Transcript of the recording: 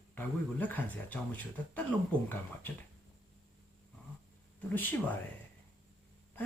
ဒါဝိဒ်ကိုလက်ခံစရာအကြောင်းမရှိဘူး။တစ်သက်လုံးပုန်ကန်မှာဖြစ်တယ်နော်သူတို့ရှိပါတယ်။